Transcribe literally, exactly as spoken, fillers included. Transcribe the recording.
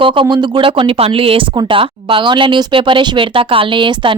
ఒక ముందు కూడా కొన్ని పనులు చేసుకుంటా. భగవాన్ల న్యూస్ పేపర్ వేసి పెడతా, కాలనీ చేస్తాను.